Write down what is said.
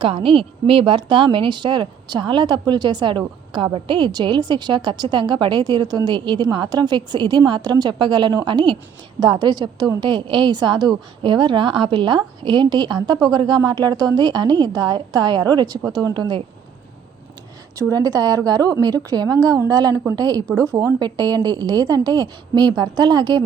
కానీ మీ భర్త మినిస్టర్ చాలా తప్పులు చేశాడు కాబట్టి జైలు శిక్ష ఖచ్చితంగా పడే తీరుతుంది. ఇది మాత్రం ఫిక్స్, ఇది మాత్రం చెప్పగలను అని దాత్రి చెప్తూ ఉంటే, ఏయ్ సాధు, ఎవర్రా ఆ పిల్ల, ఏంటి అంత పొగరుగా మాట్లాడుతోంది అని తాయారు రెచ్చిపోతూ ఉంటుంది. చూడండి తయారు గారు, మీరు క్షేమంగా ఉండాలనుకుంటే ఇప్పుడు ఫోన్ పెట్టేయండి, లేదంటే మీ భర్తలాగే.